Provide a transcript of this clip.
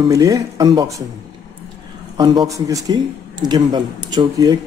मिली है अनबॉक्सिंग किसकी, गिम्बल, जो कि एक